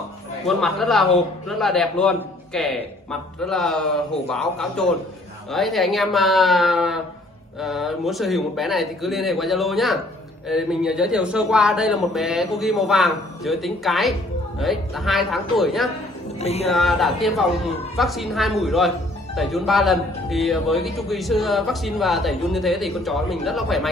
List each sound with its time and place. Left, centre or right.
0.5 s speech: centre
16.3 s speech: centre
16.7 s speech: centre